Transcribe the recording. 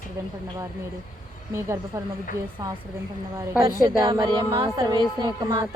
ఆశీర్వదింపబడిన వారు మీరే. మీ గర్భఫలముకు జేసు ఆశీర్వదింపబడిన వారే. పరిశుద్ధ మరియమ్మ, సర్వేశ్వరుని యొక్క మాత.